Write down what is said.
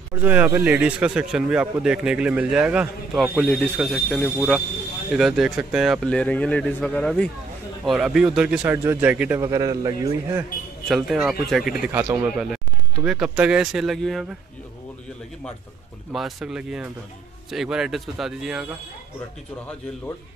और जो यहाँ पे लेडीज़ का सेक्शन भी आपको देखने के लिए मिल जाएगा, तो आपको लेडीज़ का सेक्शन भी पूरा इधर देख सकते हैं आप, ले रही हैं लेडीज़ वगैरह भी। और अभी उधर की साइड जो जैकेटें वगैरह लगी हुई हैं, चलते हैं आपको जैकेट दिखाता हूँ मैं पहले। तो भैया कब तक है सेल लगी हुई है यहाँ पे? ये लगी मार्च तक, मार्च तक लगी है यहाँ पे। अच्छा, एक बार एड्रेस बता दीजिए यहाँ का। कुरट्टी चौराहा, जेल रोड।